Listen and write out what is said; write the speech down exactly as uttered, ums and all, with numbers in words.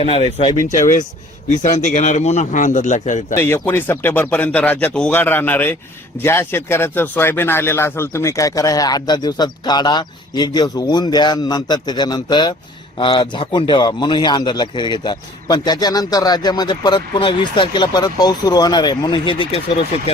घेणार आहे, सोयाबीनच्या वेळेस विश्रांती घेणार आहे, म्हणून हा अंदाज लक्षात घ्यायचा. एकोणीस सप्टेंबर पर्यंत राज्यात उघाड राहणार आहे. ज्या शेतकऱ्याचं सोयाबीन आलेलं असेल, तुम्ही काय करा, ह्या आठ दहा दिवसात काढा, एक दिवस ऊन द्या, नंतर त्याच्यानंतर अं, झाकून ठेवा, म्हणून हे अंदाज लक्षात घ्यायचा. पण त्याच्यानंतर राज्यामध्ये परत पुन्हा वीस तारखेला परत पाऊस सुरू होणार आहे, म्हणून हे देखील सर्व शेतकऱ्यांनी.